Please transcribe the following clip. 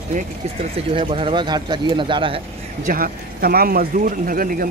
कि किस तरह से जो है बड़हरवा घाट का ये नज़ारा है, जहां तमाम मजदूर नगर निगम।